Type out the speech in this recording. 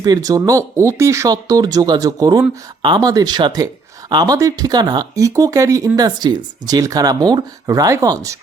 এর জন্য অতি সত্বর যোগাযোগ করুন আমাদের সাথে। আমাদের ঠিকানা eco carry industries, জেলখানা মোড়, রায়গঞ্জ।